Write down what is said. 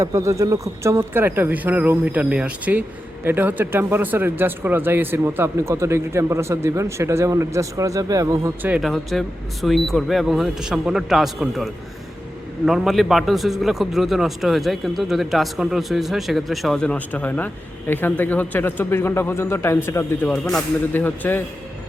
আপনাদের জন্য খুব চমৎকার একটা ভিশনের রুম হিটার নিয়ে আসছি। এটা হচ্ছে টেম্পারেচার অ্যাডজাস্ট করা যায় এসির মতো। আপনি কত ডিগ্রি টেম্পারেচার দিবেন সেটা যেমন অ্যাডজাস্ট করা যাবে এবং হচ্ছে এটা হচ্ছে সুইং করবে এবং এটা সম্পূর্ণ touch control. Normally button সুইচগুলো খুব দ্রুত নষ্ট হয়ে যায়, কিন্তু যদি touch control switch হয় সেক্ষেত্রে সহজে নষ্ট হয় না। এখান থেকে হচ্ছে এটা 24 ঘন্টা পর্যন্ত time set up দিতে পারবেন। আপনি যদি হচ্ছে